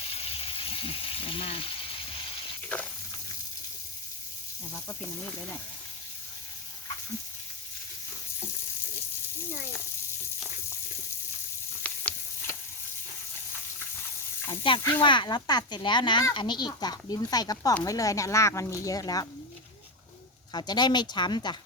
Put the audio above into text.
เดี๋ยวมา แต่ว่าก็เป็นมีดไว้หน่อย หลังจากที่ว่าเราตัดเสร็จแล้วนะ อันนี้อีกจ้ะดินใส่กระป๋องไว้เลยเนี่ยรากมันมีเยอะแล้ว เขาจะได้ไม่ช้ำจ้ะ